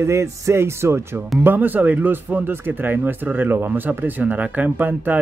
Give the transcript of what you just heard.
68. Vamos a ver los fondos que trae nuestro reloj. Vamos a presionar acá en pantalla.